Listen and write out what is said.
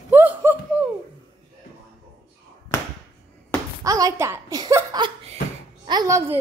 Woo-hoo-hoo. I like that. I love this.